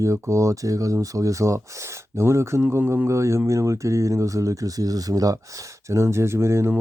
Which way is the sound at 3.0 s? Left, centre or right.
Right.